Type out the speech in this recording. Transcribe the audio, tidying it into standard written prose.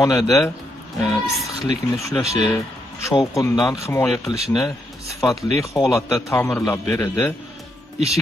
Xonada issiqlikni ushlashi, shovqindan himoya qilishini sifatli holatda ta'mirlab beradi. Eshik.